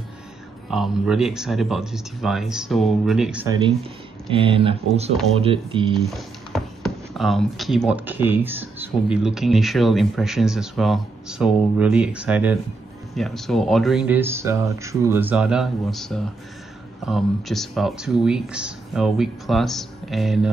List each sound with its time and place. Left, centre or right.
0.7 s speech: centre
4.3 s speech: centre
6.0 s speech: centre